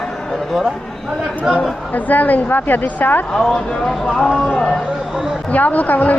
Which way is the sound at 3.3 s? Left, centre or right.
Centre.